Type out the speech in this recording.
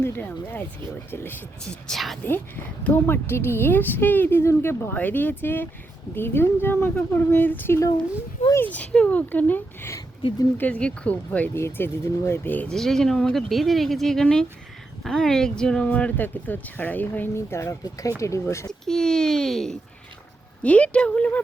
আমরা আজকে চলে এসেছি ছাদে। তোমার টিডি এসেই দিদুনকে ভয় দিয়েছে। দিদুন জামা কাপড় মেলছিল ওই যে ওখানে। দিদুনকে আজকে খুব ভয় দিয়েছে, দিদুন ভয় পেয়ে গেছে, সেই জন্য আমাকে বেঁধে রেখেছি এখানে। আর একজন আমার, তাকে তো ছাড়াই হয়নি, তার অপেক্ষায় টেডি বসে। কি এটা হলো আমার।